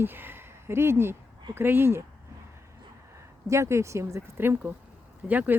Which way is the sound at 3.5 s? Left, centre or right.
Right.